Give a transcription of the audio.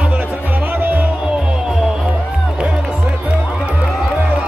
Le echamos la mano. El 70 Calavera.